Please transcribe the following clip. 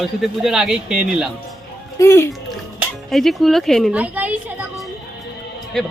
সরস্বতী পুজোর আগেই খেয়ে নিলাম। এই যে কুলো খেয়ে নিল। এ।